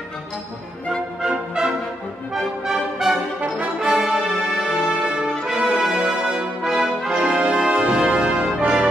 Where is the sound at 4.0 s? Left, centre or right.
Centre.